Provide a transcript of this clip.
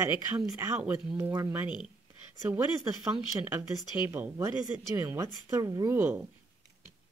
It comes out with more money. So what is the function of this table? What is it doing? What's the rule?